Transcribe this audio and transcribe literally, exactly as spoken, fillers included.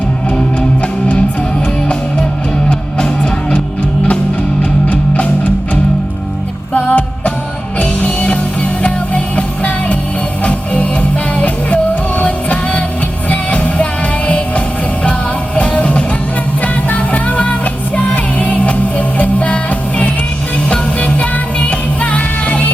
ใจได้รับเพียงความเข้าใจ แต่บอกตอนนี้ไม่รู้จะเราไปทำไม ก็ยังไม่รู้ว่าเธอคิดเช่นไร จะบอกคำนั้นและเธอตอบมาว่าไม่ใช่ ถ้าเป็นแบบนี้ฉันคงจะเดินหนีไป